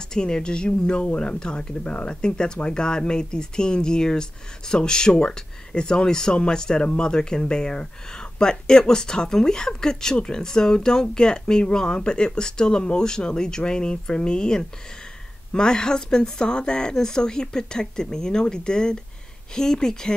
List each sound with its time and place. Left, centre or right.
0.1 s speech: centre